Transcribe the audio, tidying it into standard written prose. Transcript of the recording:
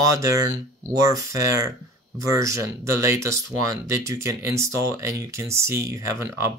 Modern Warfare version, the latest one that you can install, and you can see you have an update.